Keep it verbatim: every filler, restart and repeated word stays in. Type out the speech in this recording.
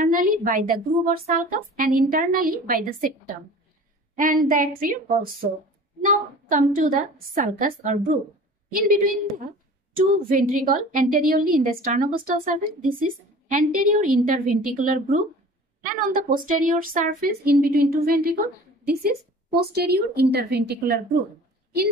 Externally by the groove or sulcus and internally by the septum and the atrium also. Now come to the sulcus or groove. In between the two ventricle anteriorly in the sternocostal surface, this is anterior interventricular groove, and on the posterior surface in between two ventricle, this is posterior interventricular groove. In